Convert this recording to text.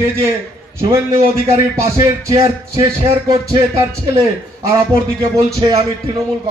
যে শুভেন্দু অধিকারীর পাশের চেয়ার সে শেয়ার করছে তার ছেলে, আর অপরদিকে বলছে আমি তৃণমূল।